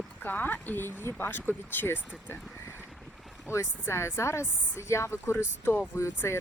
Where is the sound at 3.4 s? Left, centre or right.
Left.